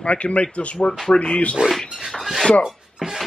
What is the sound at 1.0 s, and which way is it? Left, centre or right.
Speech, left.